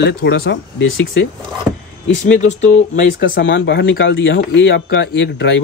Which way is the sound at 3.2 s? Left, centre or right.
Left.